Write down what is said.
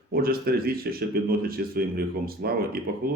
Отже, стережіться, що, підносячи своїм гріхом славу і похвалу.